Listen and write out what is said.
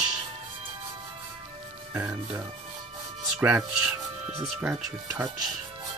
And Scratch. Is it Scratch or Touch?